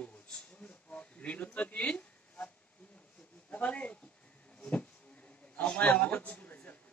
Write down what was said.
Green অর্থ কি? সবুজ।